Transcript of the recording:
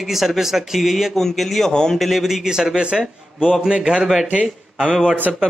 की सर्विस रखी गई है कि उनके लिए होम डिलीवरी की सर्विस है। वो अपने घर बैठे हमें व्हाट्सएप पर।